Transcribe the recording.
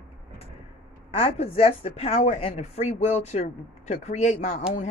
I possess the power and the free will to create my own